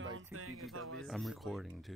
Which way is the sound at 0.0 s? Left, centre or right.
Right.